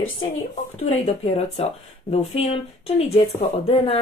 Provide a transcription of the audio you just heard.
Pierścieni, o której dopiero co był film, czyli Dziecko Odyna.